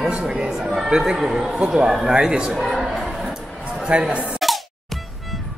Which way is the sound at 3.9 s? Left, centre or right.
Centre.